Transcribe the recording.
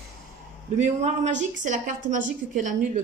Le miroir magique, c'est la carte magique qui annule.